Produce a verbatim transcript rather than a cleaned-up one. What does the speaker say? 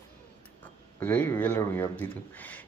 જોયું, વેલણું આપી દીધું.